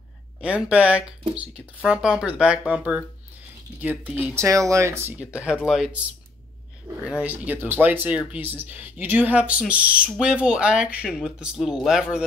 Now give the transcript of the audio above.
and back. So you get the front bumper, the back bumper, you get the tail lights, you get the headlights. Very nice. You get those lightsaber pieces. You do have some swivel action with this little lever.